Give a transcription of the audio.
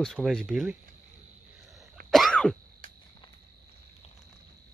Tu smo već bili.